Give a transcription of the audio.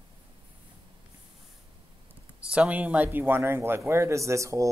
Some of you might be wondering, like, where does this whole